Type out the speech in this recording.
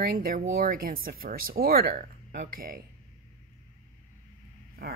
During their war against the First Order. Okay. All